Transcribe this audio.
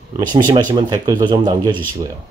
심심하시면 댓글도 좀 남겨주시고요.